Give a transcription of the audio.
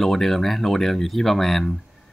Low เดิมนะ low เดิมอยู่ที่ประมาณ